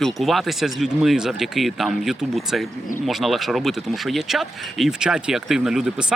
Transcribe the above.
Спілкуватися з людьми завдяки там Ютубу це можна легше робити, тому що є чат, і в чаті активно люди писали.